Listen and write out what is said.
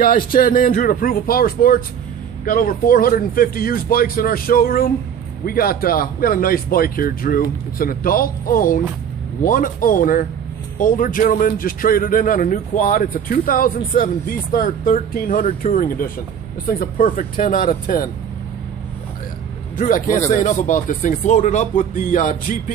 Guys, Chad and Andrew at Approval Powersports. Got over 450 used bikes in our showroom. We got a nice bike here, Drew. It's an adult-owned, one owner, older gentleman just traded in on a new quad. It's a 2007 V-Star 1300 Touring Edition. This thing's a perfect 10 out of 10. Drew, I can't say enough about this thing. It's loaded up with the GP.